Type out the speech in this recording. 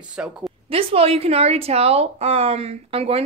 So cool. This wall, you can already tell, I'm going